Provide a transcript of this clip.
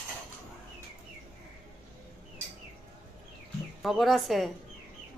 খবর আছে।